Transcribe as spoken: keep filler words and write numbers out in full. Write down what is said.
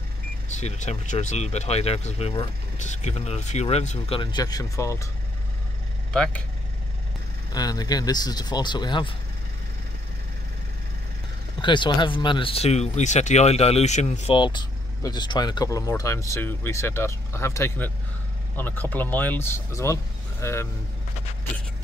See, the temperature is a little bit high there because we were just giving it a few revs. We've got injection fault back, and again, this is the faults that we have. Okay, so I have managed to reset the oil dilution fault. We're just trying a couple of more times to reset that. I have taken it on a couple of miles as well, um, just